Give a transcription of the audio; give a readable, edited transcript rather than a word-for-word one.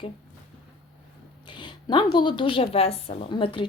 Нам було дуже весело. Ми кричали.